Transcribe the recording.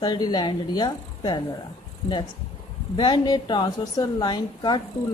تاں جیہڑی لائن جیہڑی آ پیرلل آ۔ Next, when a transversal line cut two.